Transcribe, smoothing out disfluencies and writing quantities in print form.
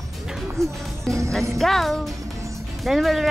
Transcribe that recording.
Let's go! Then we'll